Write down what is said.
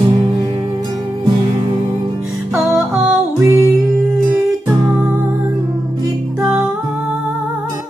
Aawitan kita.